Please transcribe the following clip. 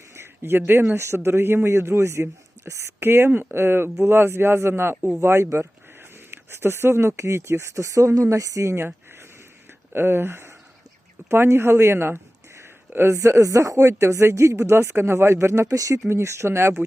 Єдине, що, дорогі мої друзі, з ким була зв'язана у Viber стосовно квітів, стосовно насіння, пані Галина, заходьте, зайдіть, будь ласка, на Viber, напишіть мені що-небудь.